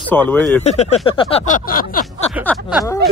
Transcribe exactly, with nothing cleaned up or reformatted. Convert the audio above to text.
على الواقف.